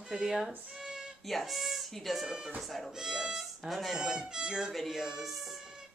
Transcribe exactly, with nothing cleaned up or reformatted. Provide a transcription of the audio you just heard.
Videos? Yes, he does it with the recital videos. And then Okay. with your videos.